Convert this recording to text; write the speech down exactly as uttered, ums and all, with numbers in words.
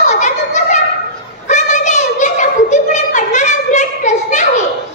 होतातच कसा? हा माझ्या येवल्याच्या बुद्धीपुढे पडणारा विराट प्रश्न आहे.